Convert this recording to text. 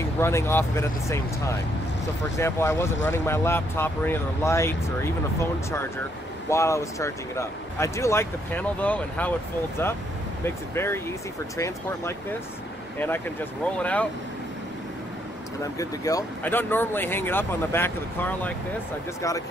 Running off of it at the same time. So for example, I wasn't running my laptop or any other lights or even a phone charger while I was charging it up. I do like the panel though and how it folds up. It makes it very easy for transport like this, and I can just roll it out and I'm good to go. I don't normally hang it up on the back of the car like this. I've just got it.